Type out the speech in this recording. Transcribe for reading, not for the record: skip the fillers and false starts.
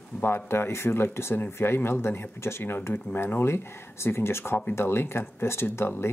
But if you'd like to send it via email, then you have to just do it manually. So you can just copy the link and paste it the link.